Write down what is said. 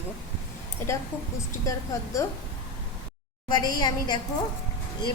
এটা খুব পুষ্টিকর খাদ্য। এবারেই আমি দেখো।